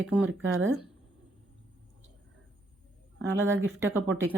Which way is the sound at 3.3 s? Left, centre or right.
Right.